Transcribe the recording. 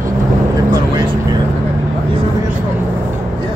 You're quite a ways from here. You remember him from? Yeah.